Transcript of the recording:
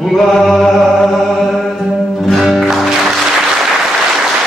Volar.